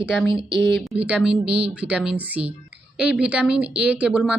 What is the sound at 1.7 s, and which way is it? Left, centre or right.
Speech, centre.